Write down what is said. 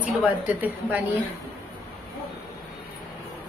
ছিল বার্থডেতে বানিয়ে।